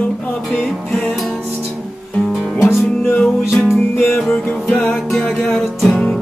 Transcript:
I'll be past. Once you know you can never go back, I gotta take.